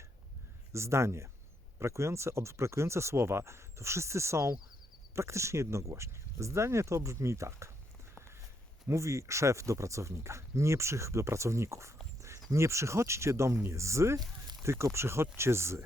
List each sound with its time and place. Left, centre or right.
0.7 s speech: right
8.9 s speech: right